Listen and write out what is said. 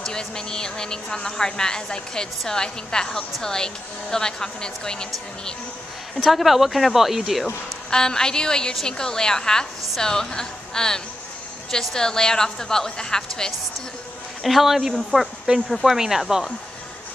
Do as many landings on the hard mat as I could, so I think that helped to build my confidence going into the meet. And talk about what kind of vault you do. I do a Yurchenko layout half, so just a layout off the vault with a half twist. And how long have you been performing that vault?